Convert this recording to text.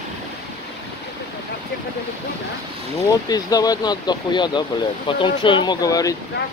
Аптека далеко, да? Ну, пиздовать надо дохуя, да, блядь. Потом что ему говорить?